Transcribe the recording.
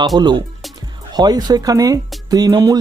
হলো, হয় সেখানে তৃণমূল।